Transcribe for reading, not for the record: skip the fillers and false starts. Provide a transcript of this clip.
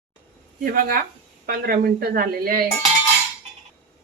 हे बघा, 15 मिनटं झालेले आहे.